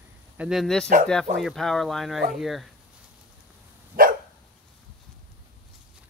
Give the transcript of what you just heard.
And then this is definitely your power line right here.